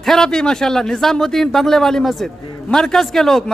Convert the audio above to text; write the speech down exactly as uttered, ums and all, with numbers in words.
Therapy माशाल्लाह, निज़ामुद्दीन बंगले वाली मस्जिद, मरकज़ के लोग।